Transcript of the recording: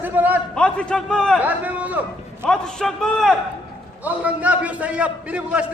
Lan. Fatih çakma ver. Vermem oğlum. Fatih çakma ver. Al lan, ne yapıyorsan yap. Beni bulaştırma.